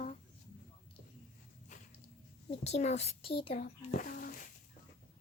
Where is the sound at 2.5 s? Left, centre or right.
Left.